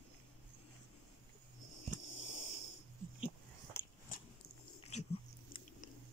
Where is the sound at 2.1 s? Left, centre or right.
Left.